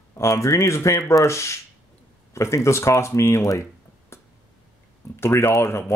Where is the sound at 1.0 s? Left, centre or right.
Left.